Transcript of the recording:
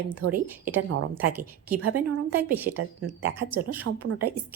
ধরেই এটা নরম থাকে। কিভাবে নরম থাকবে সেটা দেখার জন্য সম্পূর্ণটা।